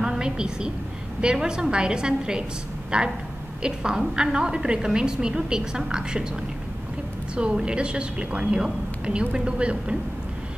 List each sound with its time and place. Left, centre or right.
0.0 s a woman's voice: centre
7.3 s a woman's voice: centre